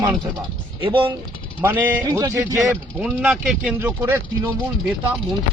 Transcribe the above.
মানুষের বাস। এবং মানে হচ্ছে যে বন্যাকে কেন্দ্র করে তৃণমূল নেতা মন্ত্রী।